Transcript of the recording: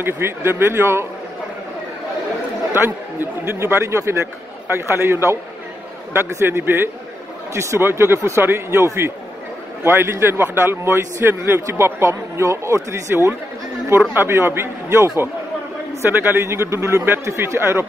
Ngi fi des millions tànk nit ñu bari ñoo fi nekk, ay xale yu ndaw dagg seeni bee ci suba, jóge fu sori ñëw fii. Waaye liñ leen wax daal mooy seen réew ci boppam ñoo autorisé wul pour avion bi ñëw fa. Sénégalais yi ñu ngi dund lu metti fii ci aéroport.